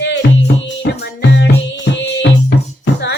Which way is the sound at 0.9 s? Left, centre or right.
Left.